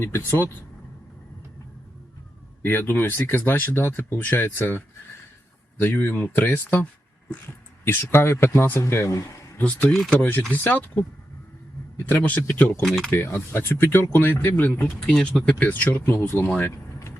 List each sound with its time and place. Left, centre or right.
0.0 s speech: left
2.6 s speech: left
5.8 s speech: left
9.6 s speech: left
9.9 s speech: centre
10.2 s speech: left
12.0 s speech: left
12.8 s speech: centre
13.1 s speech: left
15.0 s speech: centre; by 16.5 s left
16.6 s a sound: left